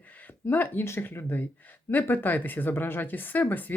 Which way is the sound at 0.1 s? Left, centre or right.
Left.